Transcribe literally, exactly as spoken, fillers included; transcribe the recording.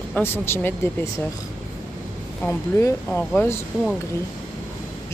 un centimètre d'épaisseur. En bleu, en rose ou en gris.